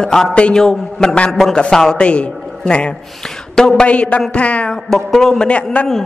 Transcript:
អត់ទេញោម មិនបានបុណ្យកុសលទេណា។ ទោះបីដឹងថាបុគ្គលម្នាក់នឹង